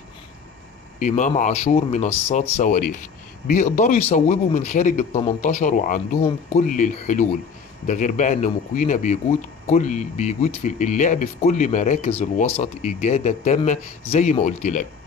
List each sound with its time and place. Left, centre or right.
0.9 s a man's voice: left